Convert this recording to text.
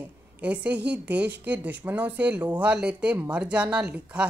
ऐसे ही देश के दुश्मनों से लोहा लेते मर जाना लिखा।